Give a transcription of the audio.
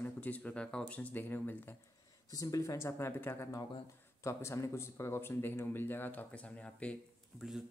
कुछ इस प्रकार का ऑप्शन देखने को मिलता है। तो सिंपली फ्रेंड्स आपको यहाँ पे क्या करना होगा, तो आपके सामने कुछ इस प्रकार का ऑप्शन देखने को मिल जाएगा। तो आपके सामने यहाँ पे ब्लूटूथ।